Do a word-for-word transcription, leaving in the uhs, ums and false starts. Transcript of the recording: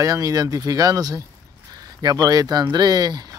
Vayan identificándose. Ya por ahí está Andrés.